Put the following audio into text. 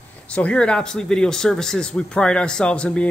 So here at Obsolete Video Services, we pride ourselves in being